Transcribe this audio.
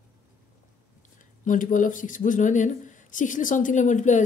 Multiple of 6 बुझ्नु नि हैन? 6 ले समथिङलाई मल्टिप्लाई।